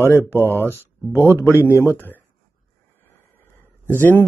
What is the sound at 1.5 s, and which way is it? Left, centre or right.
Speech, left.